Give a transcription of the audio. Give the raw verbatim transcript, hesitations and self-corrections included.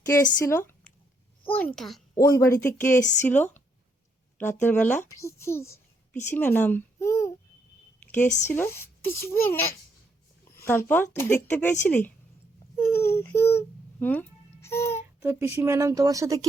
কে এসছিল? কোনটা? ওই বাড়িতে কে এসছিল রাতের বেলা? পিসি। পিসি ম্যাডাম। হুম। কে এসছিল? পিসি না। তারপর তুই দেখতে পেয়েছিলি? হুম হুম। হুম। তো পিসি ম্যাডাম তোমার সাথে কি?